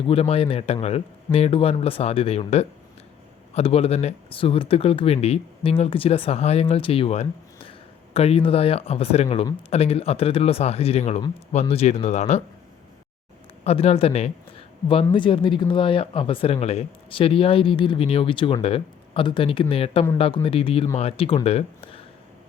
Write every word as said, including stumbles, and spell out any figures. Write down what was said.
അനുകൂലമായ നേട്ടങ്ങൾ നേടുവാനുള്ള സാധ്യതയുണ്ട്. അതുപോലെ തന്നെ സുഹൃത്തുക്കൾക്ക് വേണ്ടി നിങ്ങൾക്ക് ചില സഹായങ്ങൾ ചെയ്യുവാൻ കഴിയുന്നതായ അവസരങ്ങളും അല്ലെങ്കിൽ അത്തരത്തിലുള്ള സാഹചര്യങ്ങളും വന്നു ചേരുന്നതാണ്. അതിനാൽ തന്നെ വന്നു ചേർന്നിരിക്കുന്നതായ അവസരങ്ങളെ ശരിയായ രീതിയിൽ വിനിയോഗിച്ചുകൊണ്ട് അത് തനിക്ക് നേട്ടമുണ്ടാക്കുന്ന രീതിയിൽ മാറ്റിക്കൊണ്ട്.